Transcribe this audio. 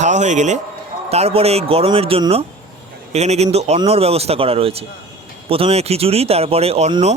খাওয়া হয়ে গেলে তারপরে এই গরমের জন্য এখানে কিন্তু অন্নর ব্যবস্থা করা রয়েছে। প্রথমে খিচুড়ি, তারপরে অন্ন।